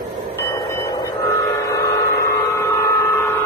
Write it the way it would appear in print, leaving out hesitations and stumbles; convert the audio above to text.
(no speech)